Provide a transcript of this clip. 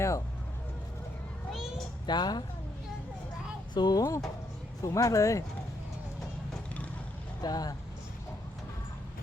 ว จ้า สูง สูงมากเลย จ้า